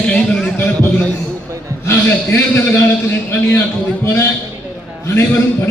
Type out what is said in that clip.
கைபலனை தரப்போகிறது. ஆக தேர்தல் காலத்திலே பணியாற்றுவதைப் போல அனைவரும்.